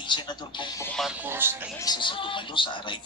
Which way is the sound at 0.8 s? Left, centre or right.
Centre.